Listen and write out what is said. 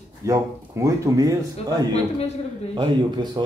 E com 8 meses? Eu tava com 8 meses de gravidez. Aí o pessoal.